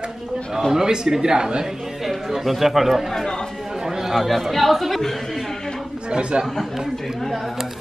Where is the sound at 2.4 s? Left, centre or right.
Centre.